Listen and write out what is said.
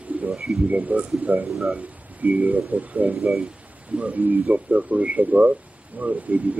Rachid de là-bas, c'est un Gnaï. Qui a pensé un Gnaï. Ils ont fait un premier Shabbat, et